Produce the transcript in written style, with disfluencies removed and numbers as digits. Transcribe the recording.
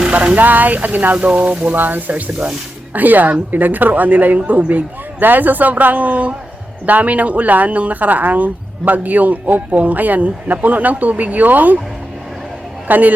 Barangay Aguinaldo, Bulan, Sorsogon. Ayan, pinaglaruan nila yung tubig. Dahil sa sobrang dami ng ulan nung nakaraang bagyong Opong, ayan, napuno ng tubig yung kanila.